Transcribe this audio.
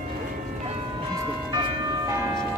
(no speech)